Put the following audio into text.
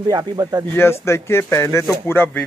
भी आप ही बता दीजिए। यस, देखिए पहले तो पूरा।